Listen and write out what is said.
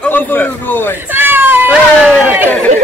Overgegooid! Hey!